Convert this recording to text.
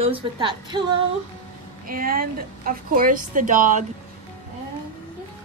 Goes with that pillow, and of course the dog. And